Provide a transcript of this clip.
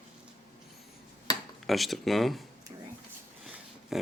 Açtık mı? Evet.